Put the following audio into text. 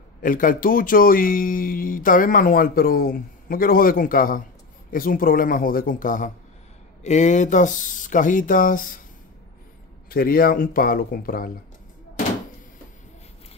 El cartucho y tal vez manual, pero no quiero joder con caja. Es un problema joder con caja. Estas cajitas sería un palo comprarlas.